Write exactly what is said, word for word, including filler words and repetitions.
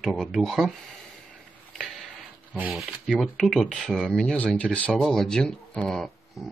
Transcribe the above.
Духа. Вот. И вот тут вот меня заинтересовал один